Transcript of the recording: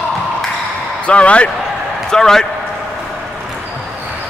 It's all right. It's all right.